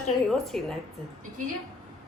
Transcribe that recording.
ચટણી ઓછી નાખજે. તીખી છે.